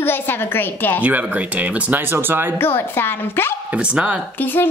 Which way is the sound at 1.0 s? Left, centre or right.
Centre.